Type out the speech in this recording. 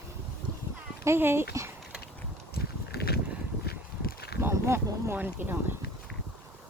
เฮ้ยเฮ้ย มองหัวหัวมวนพี่น้อง.